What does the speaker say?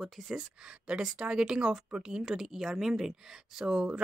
Hypothesis, that is targeting of protein to the ER membrane. So